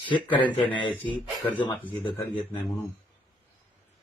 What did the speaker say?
शेतकऱ्यांच्या न्यायाची, कर्जमाफीची दखल घेत नाही म्हणून.